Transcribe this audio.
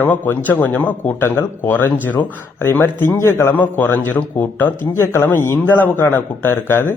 கொஞ்சம் கொஞ்சமாக கூட்டங்கள் குறைஞ்சிரும். அதே மாதிரி திங்கக்கிழமை குறைஞ்சிரும் கூட்டம். திங்கக்கிழமை இந்த அளவுக்கான கூட்டம் இருக்காது.